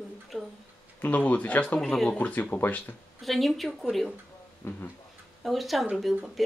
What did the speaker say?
То Ну, на вулиці часто можна було курців побачити? За німців курив. Угу. А ось сам робив.